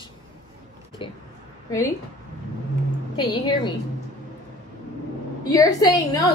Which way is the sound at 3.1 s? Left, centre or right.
Centre.